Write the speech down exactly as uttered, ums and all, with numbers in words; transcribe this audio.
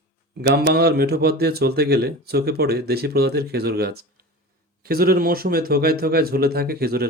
গ্রাম বাংলার মেঠো পথ দিয়ে চলতে গেলে চোখে পড়ে দেশি প্রজাতির খেজুর গাছ। খেজুরের মৌসুমে থোকায় থোকায় ঝুলে থাকে খেজুরের।